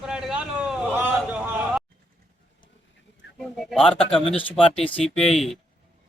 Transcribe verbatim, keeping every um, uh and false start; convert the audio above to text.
Bharat communist party CPI.